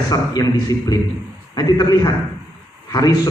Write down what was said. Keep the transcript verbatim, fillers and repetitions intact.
Jasad yang disiplin. Nanti terlihat hari.